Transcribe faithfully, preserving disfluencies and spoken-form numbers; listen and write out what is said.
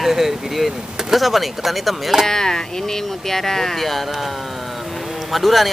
Di video ini. Terus apa nih? Ketan hitam ya? Ya, ini mutiara. Mutiara. Oh, Madura nih.